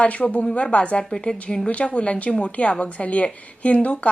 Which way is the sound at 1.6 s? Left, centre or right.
Left.